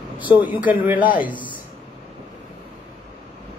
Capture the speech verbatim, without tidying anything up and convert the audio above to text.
So you can realize.